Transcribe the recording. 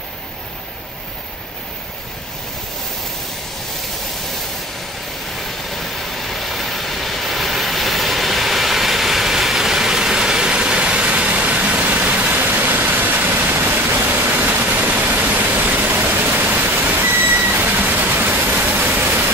(no speech)